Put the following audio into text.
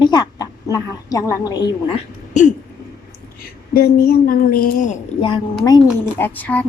ไม่อยากกลับนะคะ ยังลังเลอยู่นะ เดือนนี้ยังลังเล ยังไม่มีreaction.